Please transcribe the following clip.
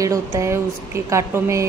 होता है उसके कांटों में।